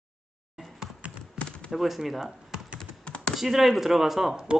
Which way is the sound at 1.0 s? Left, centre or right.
Right.